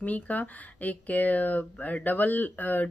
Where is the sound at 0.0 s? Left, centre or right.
Left.